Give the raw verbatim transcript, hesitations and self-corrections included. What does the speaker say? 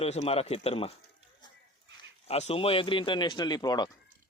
છે મારા ખેતરમાં. આ સુમો એગ્રી ઇન્ટરનેશનલની પ્રોડક્ટ.